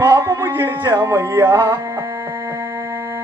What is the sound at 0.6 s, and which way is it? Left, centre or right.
Speech, right.